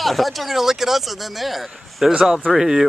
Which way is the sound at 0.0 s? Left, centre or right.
Centre.